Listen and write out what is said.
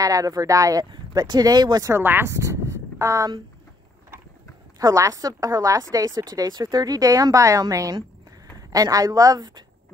Out of her diet, but today was her last day, so today's her 30-day on Biomane, and I loved